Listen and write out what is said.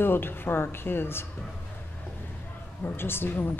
For our kids, or just even when.